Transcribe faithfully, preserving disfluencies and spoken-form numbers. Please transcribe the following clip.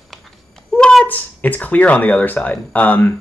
What? It's clear on the other side. Um,